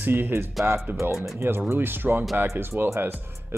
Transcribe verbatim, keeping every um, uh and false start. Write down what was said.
See his back development. He has a really strong back as well as, as